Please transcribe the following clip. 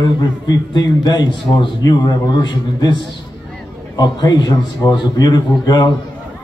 Every 15 days was new revolution. In this occasions was a beautiful girl.